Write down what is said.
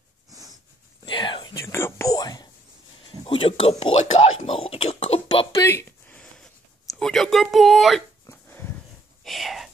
Yeah, who's a good boy? Who's a good boy, Cosmo? Who's a good puppy? Who's a good boy? Yeah.